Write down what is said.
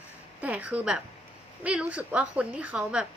แต่คือแบบ ไม่รู้สึกว่าคนที่เขาแบบ